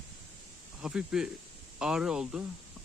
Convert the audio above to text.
Hafif bir ağrı oldu.